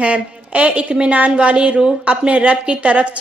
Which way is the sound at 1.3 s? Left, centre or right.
Right.